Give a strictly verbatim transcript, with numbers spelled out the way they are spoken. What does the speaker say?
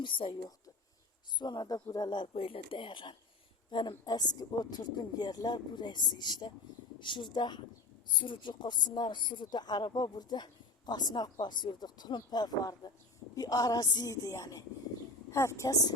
Kimse yoktu. Sonra da buralar böyle değerli. Benim eski oturduğum yerler burası işte. Şurada sürücü kursunlar sürüdü araba burada kasnak basıyorduk. Tulumpe vardı. Bir araziydi yani. Herkes.